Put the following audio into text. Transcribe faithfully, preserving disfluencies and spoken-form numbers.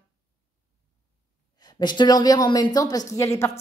Mais je te l'enverrai en même temps parce qu'il y a les parties.